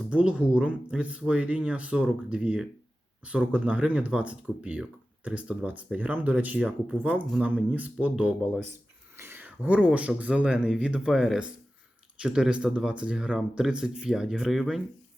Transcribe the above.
З булгуром від своєї лінії 42, 41 гривня 20 копійок. 325 грам. До речі, я купував, вона мені сподобалась. Горошок зелений від Верес 420 грам 35 гривень.